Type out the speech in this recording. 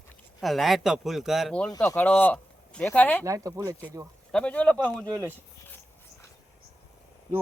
આ લાઈટ તો ફૂલ કર. બોલ તો ખડો દેખાય હે? લાઈટ તો ફૂલ જ છે, જો. તમે જોઈ લો, પણ હું જોઈ લઈશ.